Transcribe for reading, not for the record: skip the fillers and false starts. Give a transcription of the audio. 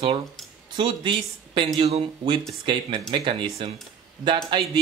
To this pendulum with escapement mechanism that I